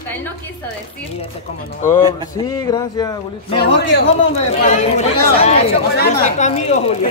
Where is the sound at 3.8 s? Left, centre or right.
Left.